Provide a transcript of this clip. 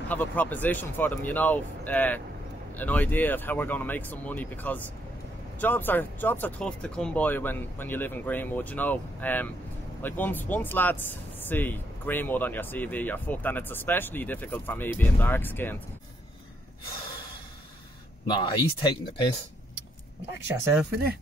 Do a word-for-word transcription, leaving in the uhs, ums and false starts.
Have a proposition for them, you know, uh, an idea of how we're going to make some money, because jobs are jobs are tough to come by when, when you live in Greenwood, you know. Um, like once once lads see Greenwood on your C V, you're fucked, and it's especially difficult for me being dark skinned. Nah, he's taking the piss. Relax yourself, will you?